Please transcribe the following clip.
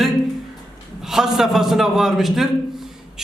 Has safhasına varmıştır.